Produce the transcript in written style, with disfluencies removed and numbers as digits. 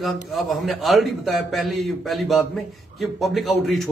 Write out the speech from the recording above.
अब हमने ऑलरेडी बताया पहली पहली बात में कि पब्लिक आउटरीच।